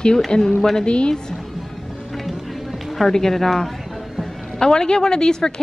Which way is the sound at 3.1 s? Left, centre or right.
Centre.